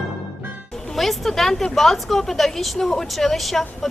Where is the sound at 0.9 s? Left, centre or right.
Centre.